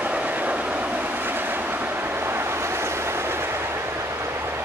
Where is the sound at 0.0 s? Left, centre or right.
Right.